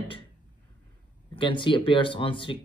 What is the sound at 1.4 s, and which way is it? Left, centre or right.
Speech, left.